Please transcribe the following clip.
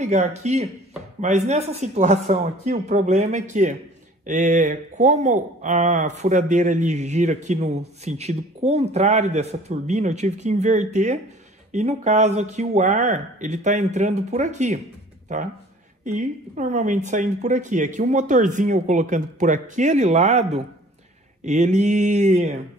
Ligar aqui, mas nessa situação aqui o problema é que como a furadeira ele gira aqui no sentido contrário dessa turbina, eu tive que inverter e no caso aqui o ar ele está entrando por aqui, tá? E normalmente saindo por aqui. Aqui o motorzinho eu colocando por aquele lado, ele